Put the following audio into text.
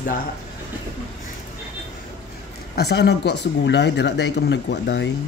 Da. Asa ka nagkuha sa gulay? Dira dai ka mo nagkuha day.